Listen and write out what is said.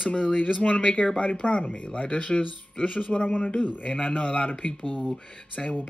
Ultimately, just want to make everybody proud of me. Like, that's just what I want to do. And I know a lot of people say, well,